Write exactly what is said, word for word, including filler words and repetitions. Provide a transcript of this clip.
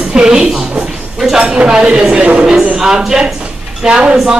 Page, we're talking about it as, a, as an object. Now as long